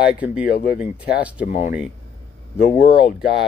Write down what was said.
I can be a living testimony. The world, God.